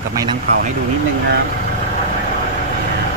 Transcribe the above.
กับไม้นางเผาให้ดูนิดนึงครับ